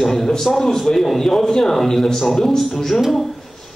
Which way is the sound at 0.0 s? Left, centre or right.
Centre.